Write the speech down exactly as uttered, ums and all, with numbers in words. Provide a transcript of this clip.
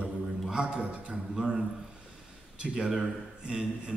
We were in Oaxaca to kind of learn together. And, and.